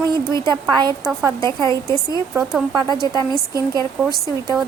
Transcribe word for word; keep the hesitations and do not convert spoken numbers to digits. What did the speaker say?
আমি দুইটা পায়ের তফাৎ দেখা দিতেছি। প্রথম পাটা যেটা আমি স্কিন কেয়ার করছি ওইটাও।